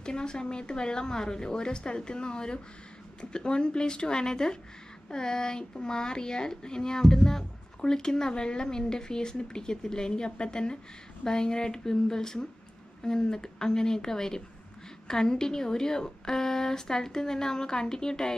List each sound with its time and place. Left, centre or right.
0.0 s a woman's voice: left